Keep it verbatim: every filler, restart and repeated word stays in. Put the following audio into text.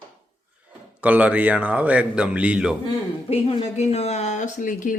Colour ઈયાણો આવે એકદમ લીલો. હમ, ભીહું ઘીનો આ અસલી ઘી.